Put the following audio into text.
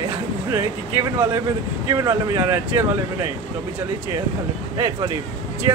यार बोल रहे हैं कि केबिन वाले में जाना है, चेयर वाले में नहीं। तो अभी चलिए चेयर वाले, सॉरी चेयर।